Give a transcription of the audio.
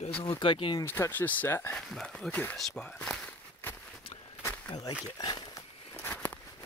Doesn't look like anything's touched this set, but look at this spot. I like it.